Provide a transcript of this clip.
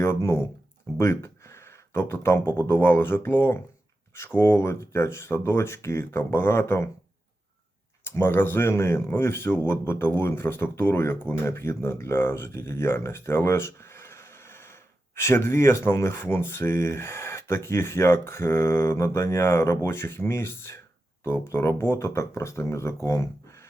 Одну — быт. Тобто там побудували житло, школи, дитячі садочки, їх там багато, магазини, ну і всю от битову інфраструктуру, яку необхідно для життєдіяльності. Але ж ще дві основних функції, таких як надання робочих місць, тобто робота, так простим язиком.